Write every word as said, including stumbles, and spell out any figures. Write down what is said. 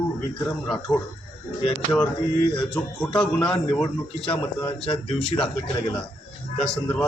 विक्रम राठोड यांच्यावरती जो खोटा गुन्हा निवडणुकीच्या मतदानाच्या दिवशी दाखल केला गेला, त्या संदर्भात.